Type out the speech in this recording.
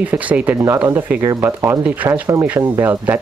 Fixated not on the figure but on the transformation belt that